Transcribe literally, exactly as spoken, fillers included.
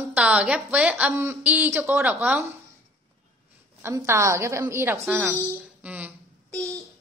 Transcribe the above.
Tờ ghép với âm y cho cô đọc không? Âm tờ ghép với âm y đọc sao nào? Ừ. Ti.